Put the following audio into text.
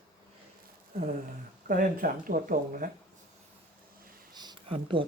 ก็เล่นสามตัวตรงนะฮะ สามตัว